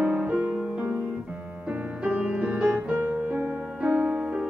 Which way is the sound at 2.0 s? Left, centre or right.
Right.